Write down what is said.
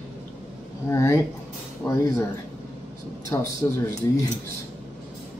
Alright, well, these are some tough scissors to use.